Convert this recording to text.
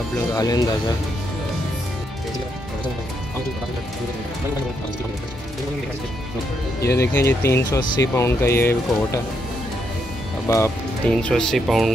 आप लगा लें अंदाज़ा। ये देखें जी 380 पाउंड का ये कोट है। अब आप 380 पाउंड।